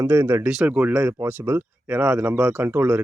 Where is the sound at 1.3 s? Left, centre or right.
Right.